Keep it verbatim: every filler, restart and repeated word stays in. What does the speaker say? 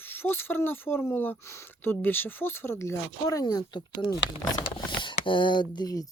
Фосфорна формула. Тут більше фосфору для кореня, тобто, ну, дивіться. Е, дивіться.